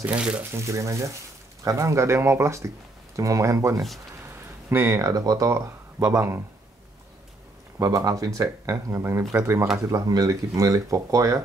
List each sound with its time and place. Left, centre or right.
0.0 s speech: centre
0.5 s speech: right
5.0 s speech: right
7.8 s speech: right
9.8 s speech: right